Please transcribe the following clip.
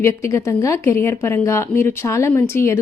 వ్యక్తిగతంగా, కెరియర్ పరంగా మీరు చాలా మంచి